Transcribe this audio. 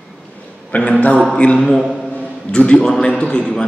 Pengen tahu ilmu judi online itu kayak gimana?